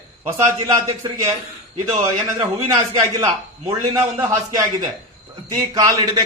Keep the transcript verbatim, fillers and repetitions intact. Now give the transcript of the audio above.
ಹೊಸ ಜಿಲ್ಲಾಧ್ಯಕ್ಷರಿಗೆ ಇದು ಏನಂದ್ರೆ ಹೂವಿನ ಹಾಸಿಗೆ ಆಗಿಲ್ಲ, ಮುಳ್ಳಿನ ಒಂದು ಹಾಸಿಗೆ ಆಗಿದೆ. ಪ್ರತಿ ಕಾಲ್ ಇಡಬೇಕು.